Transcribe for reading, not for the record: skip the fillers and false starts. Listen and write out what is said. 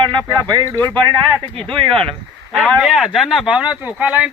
પેલા ભાઈ ડોલ ભરીને આયા તે કીધું ઈવન. 2000 ના ભાવના ચોખા લાવીને.